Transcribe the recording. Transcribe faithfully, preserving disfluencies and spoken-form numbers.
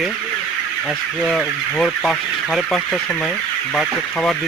আজকে ভোর পাঁচ সাড়ে পাঁচটার সময় বাঘকে খাবার।